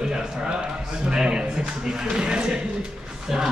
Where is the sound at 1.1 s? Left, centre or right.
Centre.